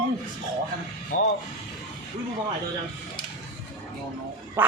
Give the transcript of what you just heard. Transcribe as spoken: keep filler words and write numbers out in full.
ขอกันอ๋อ อุ้ยบูบองหลายตัวจัง โนโน